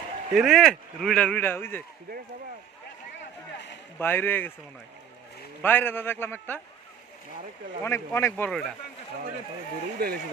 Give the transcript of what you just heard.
এরে রুইডা রুইডা ওই যে বাইরে হয়ে গেছে মনে হয়। বাইরে দা দেখলাম একটা অনেক অনেক বড় এটা।